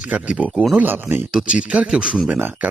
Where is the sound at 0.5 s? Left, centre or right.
Centre.